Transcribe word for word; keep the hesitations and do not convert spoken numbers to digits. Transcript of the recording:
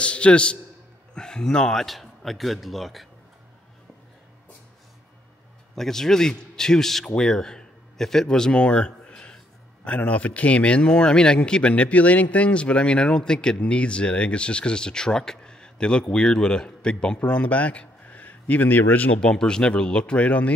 It's just not a good look. Like, it's really too square. If it was more, I don't know if it came in more. I mean, I can keep manipulating things, but I mean, I don't think it needs it. I think it's just 'cause it's a truck. They look weird with a big bumper on the back. Even the original bumpers never looked right on these.